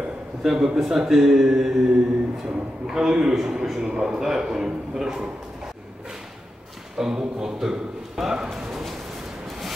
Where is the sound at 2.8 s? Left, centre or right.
Centre.